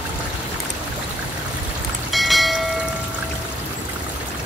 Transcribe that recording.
(no speech)